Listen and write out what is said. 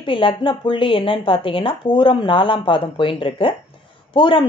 லக்ன புள்ளி என்னன்னு பார்த்தீங்கன்னா பூரம் 4ஆம் பாதம் போயின்னு இருக்கு. பூரம்.